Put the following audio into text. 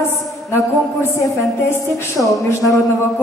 На конкурсе Fantastic Show международного.